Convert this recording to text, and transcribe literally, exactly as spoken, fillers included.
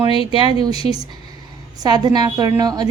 त्या दिवशी साधना करणं.